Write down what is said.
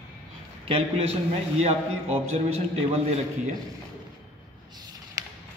Calculation में ये आपकी ऑब्जर्वेशन टेबल दे रखी है।